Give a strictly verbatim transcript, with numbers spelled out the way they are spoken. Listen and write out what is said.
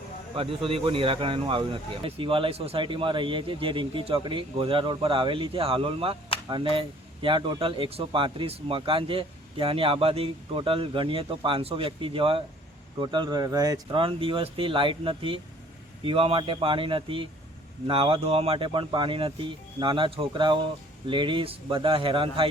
પણ હજુ સુધી કોઈ નિરાકરણ એનું આવ્યું નથી. અમે શિવાલય સોસાયટીમાં રહીએ છીએ, જે રિંકી ચોકડી ગોધરા રોડ પર આવેલી છે હાલોલમાં, અને ત્યાં ટોટલ એકસો પાંત્રીસ મકાન છે. ત્યાંની આબાદી ટોટલ ગણીએ તો પાંચસો વ્યક્તિ જેવા ટોટલ રહે છે. ત્રણ દિવસથી લાઇટ નથી, પીવા માટે પાણી નથી, નાહવા ધોવા માટે પણ પાણી નથી. નાના છોકરાઓ, લેડીઝ બધા હેરાન થાય.